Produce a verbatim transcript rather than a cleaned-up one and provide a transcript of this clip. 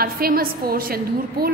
Are famous for Shandur Polo.